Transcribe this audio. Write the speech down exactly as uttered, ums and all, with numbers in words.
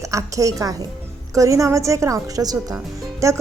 आख्यायिका आहे. करी नावाचा एक राक्षस होता. त्या.